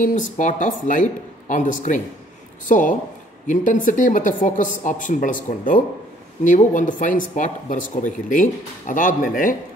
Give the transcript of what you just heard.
Spot of light on the screen. So intensity ಮತ್ತು focus option ಬಳಸ್ಕೊಂಡು ನೀವು ಒಂದು ಫೈನ್ ಸ್ಪಾಟ್ ಬರೆಸ್ಕೋಬೇಕಿಲ್ಲಿ. ಅದಾದಮೇಲೆ.